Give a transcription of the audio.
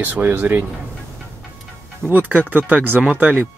Свое зрение. Вот как-то так замотали.